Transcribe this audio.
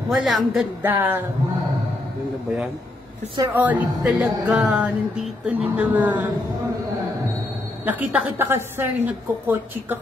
Wala, ang ganda. Ganda ba yan? Si Sir Olive talaga, nandito na naman. Nakita kita ka, sir, nagkokotse ka.